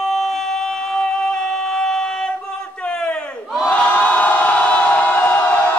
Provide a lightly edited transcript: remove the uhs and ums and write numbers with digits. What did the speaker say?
Morte!